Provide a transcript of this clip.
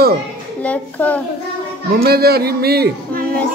लेखो। मम्मे से हरी मी।